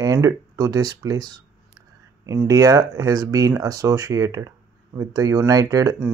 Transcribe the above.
And to this place, India has been associated with the United.